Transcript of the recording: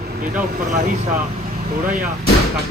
Ida uperlahisa uraya.